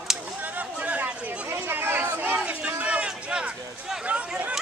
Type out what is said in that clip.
Get it out of there. Get it out of there.